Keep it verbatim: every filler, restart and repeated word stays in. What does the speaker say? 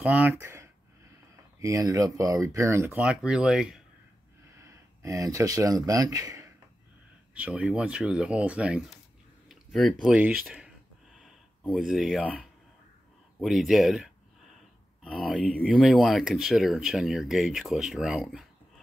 Clock. He ended up uh, repairing the clock relay and tested on the bench. So he went through the whole thing. Very pleased with the uh, what he did. Uh, you, you may want to consider sending your gauge cluster out.